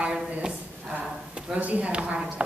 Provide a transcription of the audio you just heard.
This, Rosie had a heart attack.